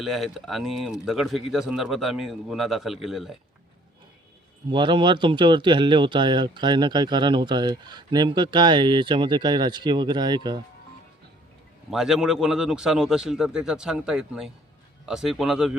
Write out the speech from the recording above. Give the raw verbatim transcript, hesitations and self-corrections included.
आहेत आणि दगडफेकीच्या संदर्भात आम्ही गुन्हा दाखल केलेला आहे. वारंवार तुमच्यावरती हल्ले होत आहे, काही ना काही कारण होत आहे. नेमकं काय आहे याच्यामध्ये? काही राजकीय वगैरे आहे का? माझ्यामुळे कोणाचं नुकसान होत असेल तर त्याच्यात सांगता येत नाही. असंही कोणाचा.